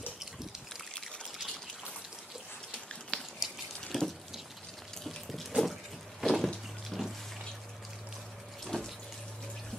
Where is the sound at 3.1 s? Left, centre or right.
Left.